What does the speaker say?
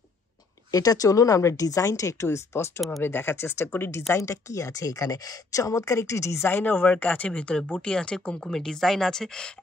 এটা চলুন আমরা ডিজাইনটা একটু স্পষ্টভাবে দেখার চেষ্টা করি। ডিজাইনটা কি আছে এখানে? চমৎকার একটি ডিজাইনার ওয়ার্ক আছে, ভেতরে বুটি আছে, কুমকুমের ডিজাইন আছে।